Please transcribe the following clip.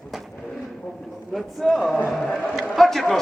No co? Chodźcie proszę.